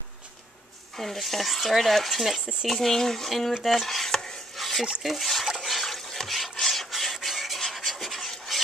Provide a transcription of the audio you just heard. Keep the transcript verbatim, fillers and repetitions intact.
I'm just gonna stir it up to mix the seasonings in with the couscous.